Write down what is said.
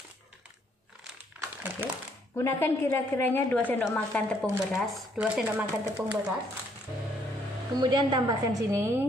Oke. Gunakan kira-kiranya 2 sendok makan tepung beras, 2 sendok makan tepung beras. Kemudian tambahkan sini.